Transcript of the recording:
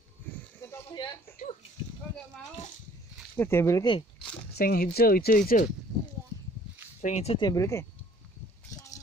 Itu diambil ke. Sing hijau, hijau, hijau. Sing hijau diambil ke.